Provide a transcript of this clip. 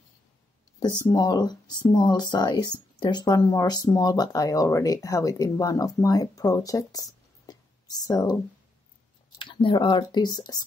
The small, small size. There's one more small, but I already have it in one of my projects. So there are these.